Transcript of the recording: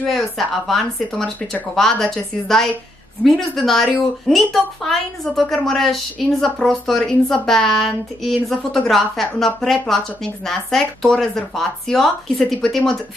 Se avansi, to moraš pričakovati, da če si zdaj v minus denarju, ni toliko fajn, zato ker moraš in za prostor, in za band, in za fotografe vnaprej plačati nek znesek, to rezervacijo, ki se ti potem od